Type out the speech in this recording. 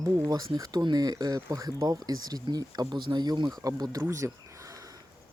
Або у вас ніхто не погибав із рідні або знайомих, або друзів.